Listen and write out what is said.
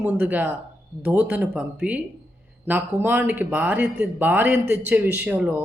ముందుగా దూతను పంపి నా కుమారునికి భార్యను తెచ్చే విషయంలో.